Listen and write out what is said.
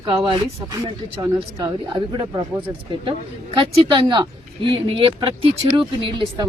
కావాలి, supplementary channels కావాలి, అవి కూడా ప్రపోజల్స్ పెట్టాం. ఖచ్చితంగా ప్రతి చెరువుకి నీళ్లు ఇస్తాం.